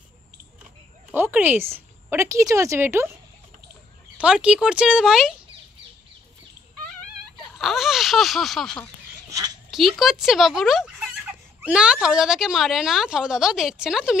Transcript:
ও Chris, ওটা কি চলছে বেটু? থর কি করছে রে ভাই? আহা হা হা হা, কি করছে বাবুরু? না থর দাদাকে মারে না, থর দাদা দেখছে না তুমি।